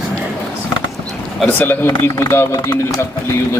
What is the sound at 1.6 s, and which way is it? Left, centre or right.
Speech, left.